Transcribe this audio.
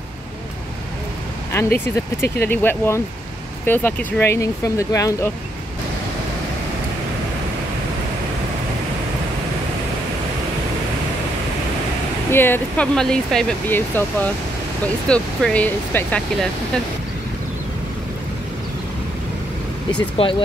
And this is a particularly wet one. Feels like it's raining from the ground up. Yeah, this is probably my least favourite view so far, but it's still pretty spectacular. This is quite wet.